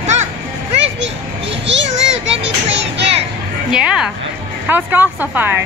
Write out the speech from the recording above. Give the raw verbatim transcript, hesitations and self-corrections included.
Mom, first we, we eat a little, then we play again. Yeah. How's golf so far?